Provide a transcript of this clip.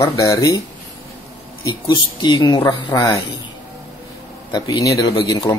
Dari I Gusti Ngurah Rai. Tapi ini adalah bagian kelompok.